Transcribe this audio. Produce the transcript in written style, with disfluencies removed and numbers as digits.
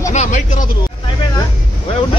అన్న మైక్.